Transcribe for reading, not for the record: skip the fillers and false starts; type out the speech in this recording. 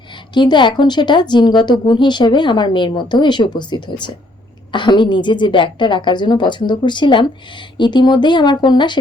কিন্তু এখন সেটা জিনগত গুণ হিসেবে আমার মেয়ের মধ্যেও এসে উপস্থিত হয়েছে। আমি নিজে যে ব্যাগটা রাখার জন্য পছন্দ করছিলাম, ইতিমধ্যেই আমার কন্যা।